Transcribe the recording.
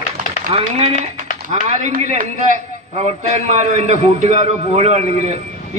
അങ്ങനെ ആരെങ്കിലും എന്റെ പ്രവർത്തകന്മാരോ എന്റെ കൂട്ടുകാരോ പോലുവാണെങ്കിൽ.